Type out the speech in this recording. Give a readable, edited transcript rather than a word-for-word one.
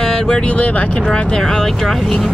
Where do you live? I can drive there. I like driving.